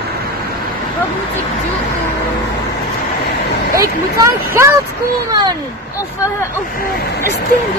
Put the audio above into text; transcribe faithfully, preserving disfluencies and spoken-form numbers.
Wat moet ik doen? Ik moet aan geld komen. Of, uh, of uh, een steen.